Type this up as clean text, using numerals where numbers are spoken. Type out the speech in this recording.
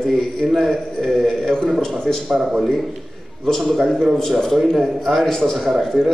Έχουν προσπαθήσει πάρα πολύ, δώσαν το καλύτερο τους σε αυτό, είναι άριστα σαν χαρακτήρες.